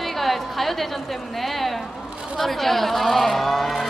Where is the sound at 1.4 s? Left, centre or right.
Centre.